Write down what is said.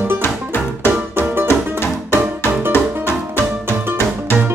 (no speech)